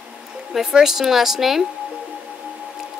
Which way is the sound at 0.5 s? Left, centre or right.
Centre.